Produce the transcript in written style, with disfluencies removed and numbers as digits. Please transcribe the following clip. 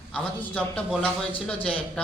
আমাদের জবটা বলা হয়েছিল যে একটা।